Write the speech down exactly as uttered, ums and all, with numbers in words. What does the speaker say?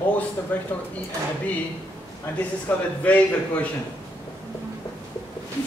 Both the vector E and the B, and this is called a wave equation.